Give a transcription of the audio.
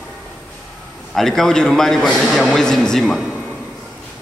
Alikaa Ujerumani kwa zaidi ya mwezi mzima.